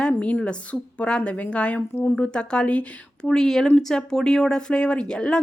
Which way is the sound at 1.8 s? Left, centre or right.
Left.